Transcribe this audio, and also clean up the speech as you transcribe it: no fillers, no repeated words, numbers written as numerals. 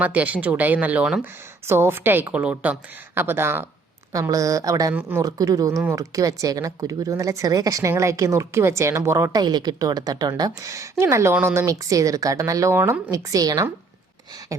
അത്യാവശ്യം ചൂടായി നല്ലോണം സോഫ്റ്റ് ആയിക്കോളൂ കേട്ടോ. അപ്പോൾ ദാ നമ്മൾ അവിടെ നുറുക്കുരുന്ന് നുറുക്കി വെച്ചേക്കണം. കുരു നല്ല ചെറിയ കഷ്ണങ്ങളാക്കി നുറുക്കി വെച്ചേക്കണം. പൊറോട്ട അതിലേക്ക് ഇട്ട് കൊടുത്തിട്ടുണ്ട്. ഇനി നല്ലോണം ഒന്ന് മിക്സ് ചെയ്തെടുക്കാം കേട്ടോ. നല്ലോണം മിക്സ് ചെയ്യണം.